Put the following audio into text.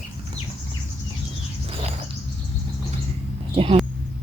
จะหา